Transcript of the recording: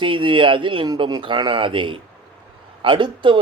செய்து அதில் இன்பம் காணாதே. அடுத்தவர்.